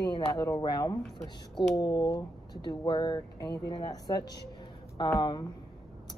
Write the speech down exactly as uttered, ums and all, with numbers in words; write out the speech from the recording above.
In that little realm for school, to do work, anything of that such. Um,